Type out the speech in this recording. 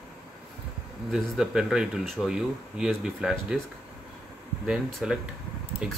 This is the pen drive, it will show you USB flash disk. Then select.